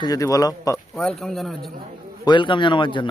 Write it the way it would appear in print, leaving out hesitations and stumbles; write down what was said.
যদি বলো। Welcome জানানোর জন্য। Welcome জানাবার জন্য।